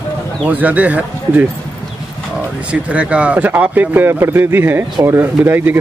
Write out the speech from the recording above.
बहुत ज़्यादा है जी। और इसी तरह का। अच्छा, आप एक प्रतिनिधि हैं और विधायक जी के।